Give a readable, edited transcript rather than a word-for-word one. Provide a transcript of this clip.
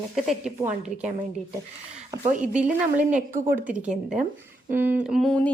Neck തെറ്റിപ്പോവാണ്ടിരിക്കാൻ വേണ്ടിയിട്ട്. അപ്പോൾ ഇതിൽ നമ്മൾ നെക്ക് കൊടുത്തിരിക്കുന്നത് 3.